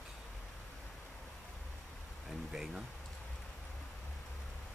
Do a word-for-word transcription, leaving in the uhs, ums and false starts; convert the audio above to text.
Ein Wenger.